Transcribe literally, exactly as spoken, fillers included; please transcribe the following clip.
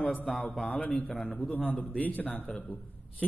අවස්ථාව පාලනය කරන්න බුදුහාමුදුරු දේශනා කරපු.